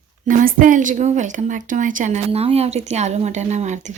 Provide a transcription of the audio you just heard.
ನಮಸ್ತೆ ಎಲ್ರಿಗೂ, welcome back to my channel. ನಾವು ಯಾವ ರೀತಿ ಆಲೂ ಮಟರ್ನ ಮಾಡ್ತೀವಿ.